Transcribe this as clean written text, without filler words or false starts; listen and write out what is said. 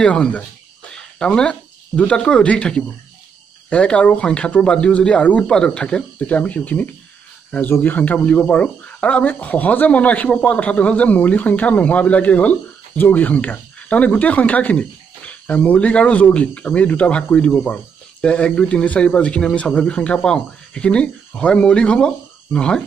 হৈ যায়, তাৰমানে দুটাতকৈ অধিক থাকিব। এক আৰু সংখ্যাটোৰ বাদ দিও যদি আৰু উৎপাদক থাকে, তেতিয়া আমি সেইখিনিক যৌগিক সংখ্যা বুলিব পাৰোঁ। আৰু আমি সহজে মনত ৰাখিব পৰা কথাটো হ'ল যে মৌলিক সংখ্যা নোহোৱাবিলাকেই হ'ল যৌগিক সংখ্যা। তাৰমানে গোটেই সংখ্যাখিনিক মৌলিক আৰু যৌগিক আমি এই দুটা ভাগ কৰি দিব পাৰোঁ। 1, 2, 3, 4 পৰা যিখিনি আমি স্বাভাৱিক সংখ্যা পাওঁ, সেইখিনি হয় মৌলিক হ'ব, নহয়।